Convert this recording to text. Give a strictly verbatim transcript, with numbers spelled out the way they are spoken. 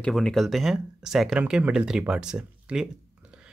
कि वो निकलते हैं सैक्रम के middle three part से। क्लियर।